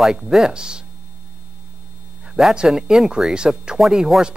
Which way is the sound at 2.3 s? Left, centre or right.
Centre.